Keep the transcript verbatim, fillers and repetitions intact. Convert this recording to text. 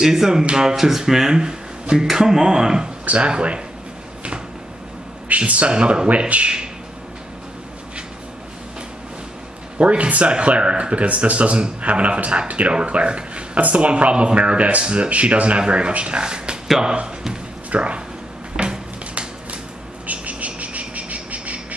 Is obnoxious, man. Come on. Exactly. You should set another witch. Or you could set a cleric, because this doesn't have enough attack to get over cleric. That's the one problem with Marrowgeist, is that she doesn't have very much attack. Go. Draw.